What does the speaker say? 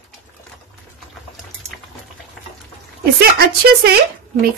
इसे अच्छे से मिक्स।